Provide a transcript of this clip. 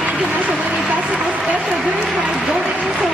International Mini Festival Special Jury Prize Golden.